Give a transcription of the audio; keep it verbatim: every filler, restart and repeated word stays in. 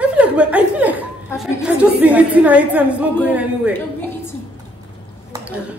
I feel like my, I feel like I've just been eating and eating and it's not going anywhere. I've been eating.